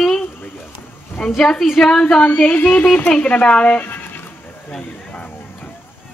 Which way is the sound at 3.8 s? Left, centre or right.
Left.